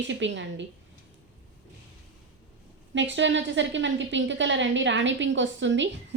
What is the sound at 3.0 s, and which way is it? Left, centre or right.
A woman's voice, right.